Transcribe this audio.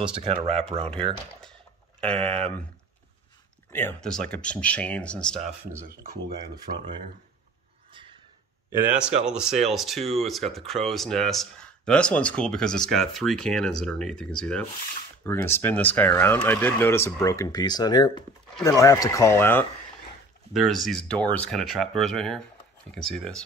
Supposed to kind of wrap around here. Yeah, there's like some chains and stuff, and there's a cool guy in the front right here. And that's got all the sails too. It's got the crow's nest. Now this one's cool because it's got three cannons underneath. You can see that. We're going to spin this guy around. I did notice a broken piece on here that I'll have to call out. There's these doors, kind of trap doors right here. You can see this.